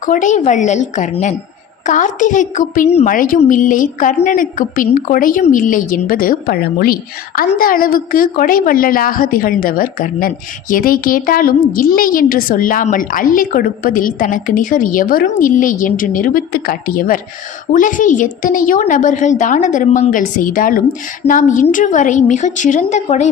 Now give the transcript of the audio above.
கொடைவள்ளல் கர்ணன். கார்த்திகைக்கு பின் மழையும் இல்லை, கர்ணனுக்கு பின் கொடையும் இல்லை என்பது பழமொழி. அந்த அளவுக்கு கொடைவள்ளலாக திகழ்ந்தவர் கர்ணன். எதை கேட்டாலும் இல்லை என்று சொல்லாமல் அள்ளி கொடுப்பதில் தனக்கு நிகர் எவரும் இல்லை என்று நிரூபித்து காட்டியவர். உலகில் எத்தனையோ நபர்கள் தான தர்மங்கள் செய்தாலும் நாம் இன்று வரை மிகச்சிறந்த கொடை